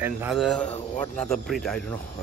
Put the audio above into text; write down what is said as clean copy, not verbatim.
Another, what another breed, I don't know.